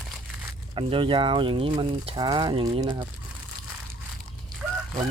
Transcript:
อันยาวๆอย่างนี้มันช้าอย่างนี้นะครับ